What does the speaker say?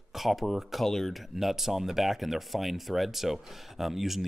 copper colored nuts on the back, and they're fine thread. So using